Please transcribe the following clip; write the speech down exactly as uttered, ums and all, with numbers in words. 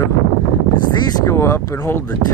Is these go up and hold the